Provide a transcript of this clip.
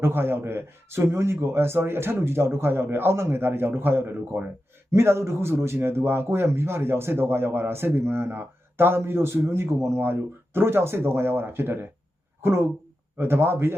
ဒုက္ခရောက်တယ်ဆွေမျိုးကြီးကိုအဲ sorry အထက်လူကြီးကြောင့်ဒုက္ခရောက်တယ်အောက်ငယ်သားတွေကြောင့်ဒုက္ခရောက်တယ်လို့ခေါ်တယ်မိသားစုတစ်ခုဆိုလို့ရှိရင်လည်း သူကကိုယ့်ရဲ့မိဘတွေကြောင့်စိတ်ဒုက္ခရောက်ရတာစိတ်ပင်ပန်းရတာသားသမီးတို့ဆွေမျိုးကြီးကိုမောင်နှမတို့သူတို့ကြောင့်စိတ်ဒုက္ခရောက်ရတာဖြစ်တတ်တယ်ခုလိုတဘာဘေး။